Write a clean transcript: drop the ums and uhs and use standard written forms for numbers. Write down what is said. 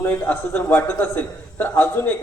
असं जर वाटत असेल तर अजून एक.